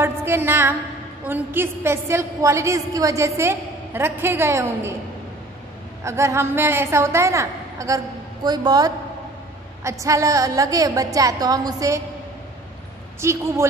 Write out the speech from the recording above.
Birds के नाम उनकी स्पेशल क्वालिटीज़ की वजह से रखे गए होंगे। अगर हम में ऐसा होता है ना, अगर कोई बहुत अच्छा लगे बच्चा तो हम उसे चीकू बोल।